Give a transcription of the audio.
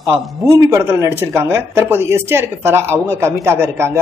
பூமி படத்துல நடிச்சிருக்காங்க. தற்போது எஸ்டிஆருக்கு ஃபெரா அவங்க கமிட்டாக இருக்காங்க.